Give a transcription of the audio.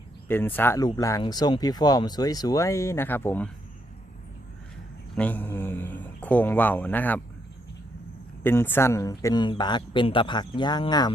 เป็นสระรูปร่างทรงพี่ฟอร์มสวยๆนะครับผม นี่ โค้งเว้านะครับ เป็นสั้นเป็นบากเป็นตะผักย่างงาม